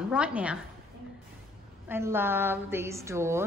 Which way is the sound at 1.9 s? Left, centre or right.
Centre.